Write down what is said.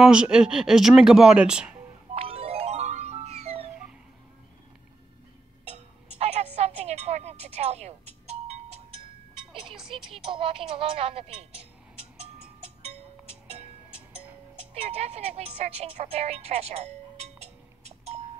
Is dreaming about it. I have something important to tell you. If you see people walking alone on the beach, they're definitely searching for buried treasure.